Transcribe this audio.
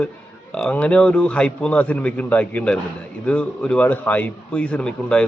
അങ്ങനെ ഒരു ഹൈപ്പൊന്നും ആ സിനിമയ്ക്ക് ഉണ്ടാക്കിയിട്ടുണ്ടായിരുന്നില്ല. ഇത് ഒരുപാട് ഹൈപ്പ് ഈ സിനിമയ്ക്ക് ഉണ്ടായ.